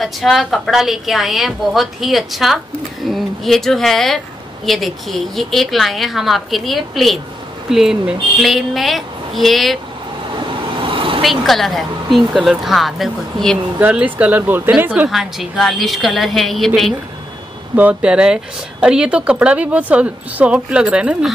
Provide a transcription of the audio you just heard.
अच्छा कपड़ा लेके आए हैं, बहुत ही अच्छा। ये जो है ये देखिए, ये एक लाए हैं हम आपके लिए प्लेन। प्लेन में। प्लेन में ये पिंक कलर है। पिंक कलर, हाँ बिल्कुल, ये गर्लिश कलर बोलते हैं ना इसको। हाँ जी, गार्लिश कलर है ये पिंक, बहुत प्यारा है। और ये तो कपड़ा भी बहुत सॉफ्ट लग रहा है ना।